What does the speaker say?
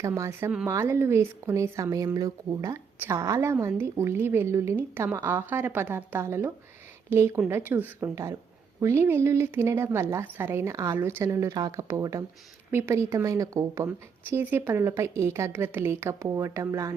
మాసం మాలలు వేసుకునే సమయంలో కూడా చాలామంది ఉల్లి వెల్లుల్లిని తమ ఆహార పదార్థాలలో లేకుండా చూసుకుంటారు. ఉల్లి వెల్లుల్లి తినడం వల్ల సరైన ఆలోచనలు రాకపోవటం, విపరీతమైన కోపం, చేసే పనులపై ఏకాగ్రత లేకపోవటం లాంటి.